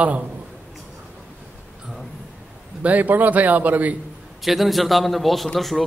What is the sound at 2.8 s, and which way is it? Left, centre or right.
A man's voice, right.